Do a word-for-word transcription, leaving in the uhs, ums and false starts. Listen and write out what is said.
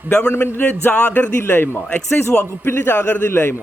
ഗവൺമെന്റിന്റെ ജാഗ്രത ഇല്ലായ്മ, എക്സൈസ് വകുപ്പിന്റെ ജാഗ്രത ഇല്ലായ്മ.